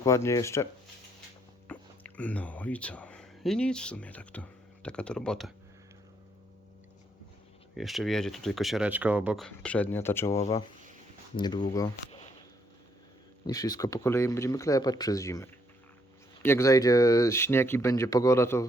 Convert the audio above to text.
Dokładnie jeszcze. No i co? I nic w sumie, tak to, taka to robota. Jeszcze wjedzie tutaj kosiareczka obok, przednia, ta czołowa. Niedługo. I wszystko po kolei będziemy klepać przez zimę. Jak zajdzie śnieg i będzie pogoda, to